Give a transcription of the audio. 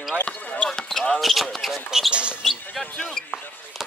Right? I got two.